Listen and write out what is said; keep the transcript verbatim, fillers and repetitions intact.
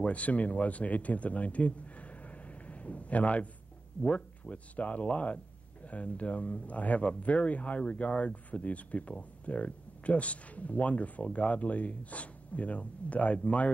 Way Simeon was in the eighteenth and nineteenth. And I've worked with Stott a lot, and um, I have a very high regard for these people. They're just wonderful, godly, you know, I admire.